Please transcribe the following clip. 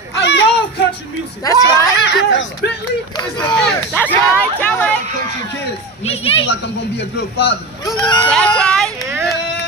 I love country music. That's right. Dierks Bentley is the best. That's right. Tell it. Country kids. It makes me feel like I'm gonna be a good father. That's right.